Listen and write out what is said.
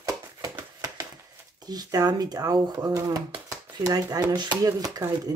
Dich damit auch vielleicht einer Schwierigkeit.